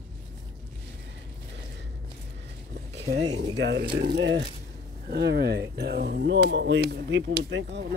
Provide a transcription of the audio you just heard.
Okay, and you got it in there. All right, now normally people would think, oh,